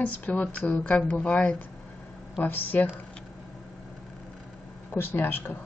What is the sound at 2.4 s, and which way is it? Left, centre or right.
Speech, left.